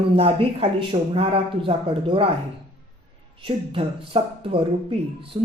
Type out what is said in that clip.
नाभीखाली शोभणारा तुझा कडदोरा आहे. शुद्ध सत्वरूपी.